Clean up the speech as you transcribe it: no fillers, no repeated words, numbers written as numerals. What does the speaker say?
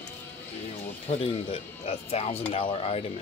You know, we're putting the $1,000 item.